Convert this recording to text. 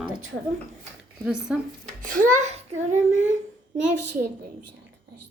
Açalım. Burası. Şura Göreme Nevşehir'deymiş arkadaşlar.